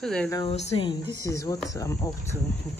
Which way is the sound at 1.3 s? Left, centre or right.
Centre.